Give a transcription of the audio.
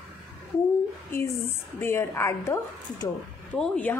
Who is there at the door? तो यहाँ।